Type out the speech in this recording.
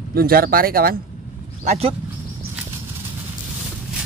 Lunjar pari kawan. Lanjut.